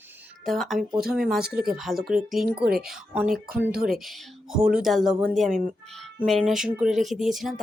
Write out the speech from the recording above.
তো আমি প্রথমে মাছগুলোকে ভালো করে ক্লিন করে অনেকক্ষণ ধরে হলুদ আর লবণ দিয়ে আমি ম্যারিনেশন করে রেখে দিয়েছিলাম।